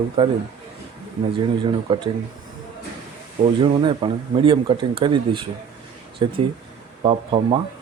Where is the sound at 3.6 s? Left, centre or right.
Right.